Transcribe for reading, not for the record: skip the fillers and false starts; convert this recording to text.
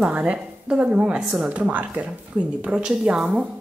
Dove abbiamo messo l'altro marker. Quindi procediamo.